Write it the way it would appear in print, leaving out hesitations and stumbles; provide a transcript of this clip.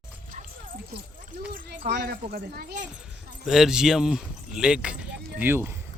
கார்னராக போகாது. Belgium lake view.